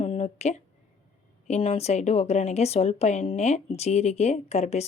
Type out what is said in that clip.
ನುಣ್ಣಕ್ಕೆ ಇನ್ನೊಂದು ಸೈಡು ಒಗ್ಗರಣೆಗೆ ಸ್ವಲ್ಪ ಎಣ್ಣೆ, ಜೀರಿಗೆ, ಕರಿಬೇವು.